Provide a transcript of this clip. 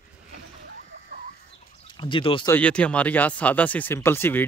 जी दोस्तों, ये थी हमारी आज सादा सी सिंपल सी वीडियो।